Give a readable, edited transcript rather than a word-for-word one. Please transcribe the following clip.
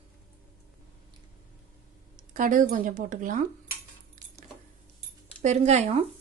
கடுகு கொஞ்சம் போட்டுக்கலாம். பெருங்காயம்.